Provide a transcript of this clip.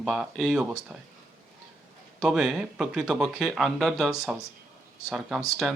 বা এই অবস্থায়। তবে প্রকৃতপক্ষে under the circumstance.